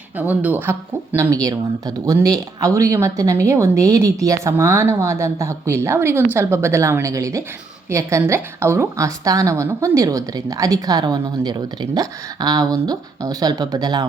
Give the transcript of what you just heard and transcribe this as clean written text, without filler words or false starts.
ಒಂದು ಹಕ್ಕು ನಮಗೆ ಇರುವಂಥದ್ದು. ಒಂದೇ ಅವರಿಗೆ ಮತ್ತು ನಮಗೆ ಒಂದೇ ರೀತಿಯ ಸಮಾನವಾದಂಥ ಹಕ್ಕು ಇಲ್ಲ, ಅವರಿಗೊಂದು ಸ್ವಲ್ಪ ಬದಲಾವಣೆಗಳಿದೆ. ಯಾಕಂದರೆ ಅವರು ಆ ಸ್ಥಾನವನ್ನು ಹೊಂದಿರೋದ್ರಿಂದ, ಅಧಿಕಾರವನ್ನು ಹೊಂದಿರೋದ್ರಿಂದ ಆ ಒಂದು ಸ್ವಲ್ಪ ಬದಲಾವಣೆ.